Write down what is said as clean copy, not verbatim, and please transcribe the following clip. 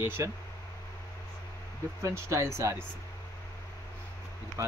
Different style saris. ఇది.